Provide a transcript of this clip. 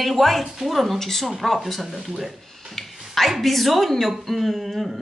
Nel wire puro non ci sono proprio saldature. Hai bisogno,